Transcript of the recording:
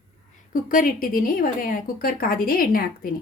Cooker ಇಟ್ಟಿದ್ದೀನಿ. ಇವಾಗ cooker ಕಾದಿದೆ, ಎಣ್ಣೆ ಹಾಕ್ತೀನಿ.